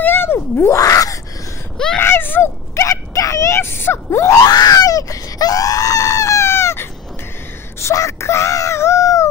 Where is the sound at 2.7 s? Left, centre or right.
Left.